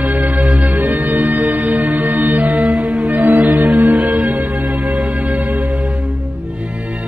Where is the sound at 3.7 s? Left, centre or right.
Right.